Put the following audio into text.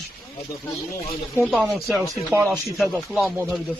هذا في ال blanc، هذا. بونطالون تاعو c'est parachute، هذا في la mode هكذا.